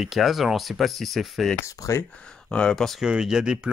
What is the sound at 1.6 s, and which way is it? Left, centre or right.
Speech, left.